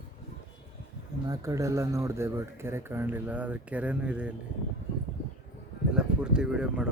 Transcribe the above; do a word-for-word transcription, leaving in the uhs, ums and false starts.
ನಾನು ಆ ಕಡೆ ಎಲ್ಲ ನೋಡಿದೆ, ಬಟ್ ಕೆರೆ ಕಾಣಲಿಲ್ಲ. ಆದರೆ ಕೆರೆನೂ ಇದೆ ಇಲ್ಲಿ. ಎಲ್ಲ ಪೂರ್ತಿ ವಿಡಿಯೋ ಮಾಡೋ.